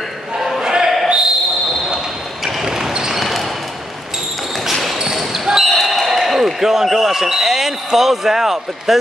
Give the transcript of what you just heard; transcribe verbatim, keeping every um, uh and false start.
Oh, girl on girl action, and falls out, but does.